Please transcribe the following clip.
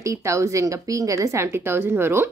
Thousand, பிங்கிறது 70,000 வரும்.